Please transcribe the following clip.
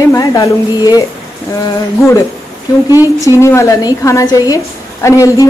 मैं डालूंगी ये गुड़, क्योंकि चीनी वाला नहीं खाना चाहिए, अनहेल्दी।